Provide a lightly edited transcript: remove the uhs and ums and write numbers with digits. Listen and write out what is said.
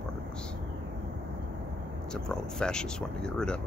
Parks. Except for all the fascists wanting to get rid of